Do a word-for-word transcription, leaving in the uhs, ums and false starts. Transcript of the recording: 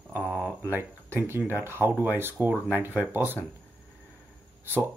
uh, like thinking that how do I score ninety-five percent. So